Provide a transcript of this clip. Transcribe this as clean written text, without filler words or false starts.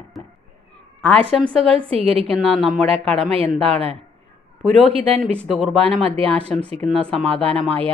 ആശംസകൾ സ്വീകരിക്കുന്ന നമ്മുടെ കടമ എന്താണ്? പുരോഹിതൻ വിശുദ്ധ കുർബാന മധ്യേ ആശംസിക്കുന്ന സമാധാനമായ.